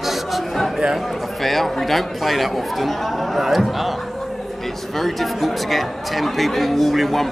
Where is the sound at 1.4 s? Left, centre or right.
Centre.